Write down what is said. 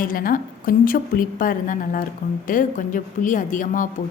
இல்லைனா கொஞ்சம் புளிப்பாக இருந்தால் நல்லாயிருக்கும்ன்ட்டு கொஞ்சம் புளி அதிகமாக போட்டு.